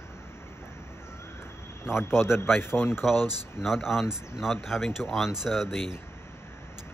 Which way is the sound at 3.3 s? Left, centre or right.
Centre.